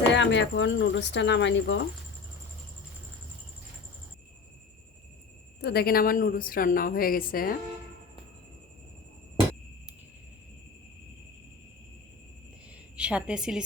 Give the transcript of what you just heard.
আমি এখন নুডলসটা নামাই নিব। তো দেখেন আমার নুডলস রান্না হয়ে গেছে। সাথে চিলি।